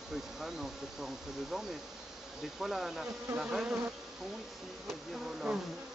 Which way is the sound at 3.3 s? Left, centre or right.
Centre.